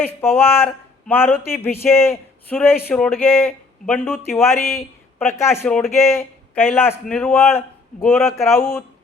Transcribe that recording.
Pawar, Maruti Bhise, Suresh Rodge, Bandu Tiwari, Prakash Rodge, Kailas Nirwal, Gorakh Raut.